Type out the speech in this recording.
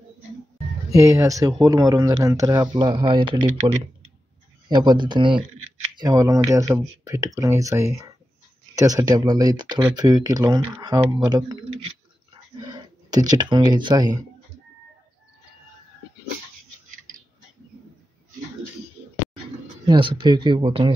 हे असे होल मारून झाल्यानंतर आपला हा LED bulb या पद्धतीने या हॉलमध्ये असं फिट करून घ्यायचा आहे. त्यासाठी आपल्याला इथं थोडं फेविक्विक लावून हा बल्ब ते चिटकून घ्यायचा आहे. हे असं फेविक्विक ओतून.